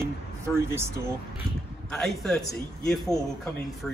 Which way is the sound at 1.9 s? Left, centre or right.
Centre.